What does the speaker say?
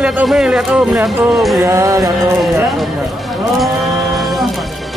Lihat Om, lihat Om, lihat Om, ya, lihat Om, lihat Om. Oh.